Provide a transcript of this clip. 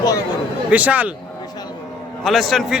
Vishal Holstein.